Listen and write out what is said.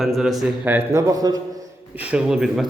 Pəncərəsi həyətinə baxır. İşıqlı bir mətbəx.